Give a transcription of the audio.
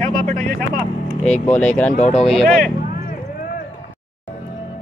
एक ball 1 run, dot हो गई है बॉल।